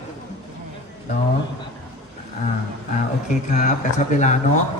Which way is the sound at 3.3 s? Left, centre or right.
Left.